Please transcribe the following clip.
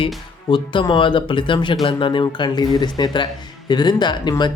ಉತ್ತಮವಾದ ಫಲಿತಾಂಶಗಳನ್ನು ನೀವು ಕಾಣಲಿದ್ದೀರಿ ಸ್ನೇಹಿತರೆ. ಇದರಿಂದ ನಿಮ್ಮ